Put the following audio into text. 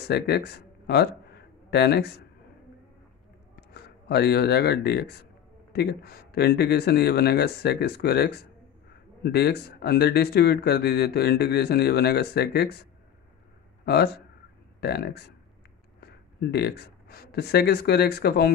सेक x और ten x और ये हो जाएगा डी एक्स, ठीक है। तो इंटीग्रेशन ये बनेगा sec square x d x, अंदर डिस्ट्रीब्यूट कर दीजिए तो इंटीग्रेशन ये बनेगा सेक एक्स और tan x D x. तो sec square x का फॉर्म।